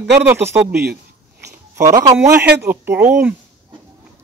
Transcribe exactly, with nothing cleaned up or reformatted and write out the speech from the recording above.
الجردل تصطاد بيه. فرقم واحد الطعوم.